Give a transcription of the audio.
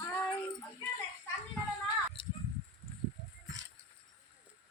Hi.